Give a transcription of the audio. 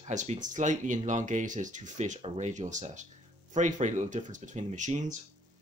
Has been slightly elongated to fit a radio set. Very, very little difference between the machines.